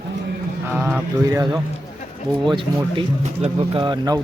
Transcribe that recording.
આ આપ જોઈ રહ્યા છો, બહુ જ મોટી, લગભગ 9.